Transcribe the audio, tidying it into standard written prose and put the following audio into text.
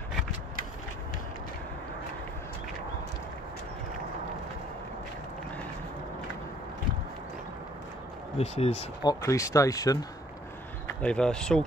This is Ockley Station. They've sorted.